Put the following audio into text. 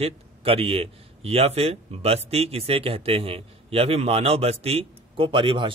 करिए, या फिर बस्ती किसे कहते हैं, या फिर मानव बस्ती को परिभाषित।